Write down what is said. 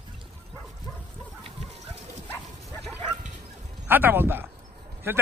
Altra volta.